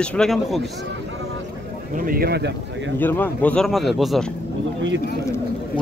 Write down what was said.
Nechi pul ekan bu ho'kiz? Buni 20 deyapmiz aka. 20. Bozormidi? Bozor. 17.